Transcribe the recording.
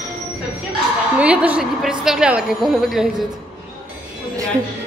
Ну, я даже не представляла, как он выглядит.